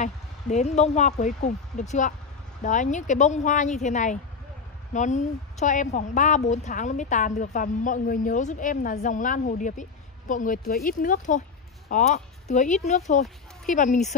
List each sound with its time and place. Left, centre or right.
0.0 s a woman's voice: left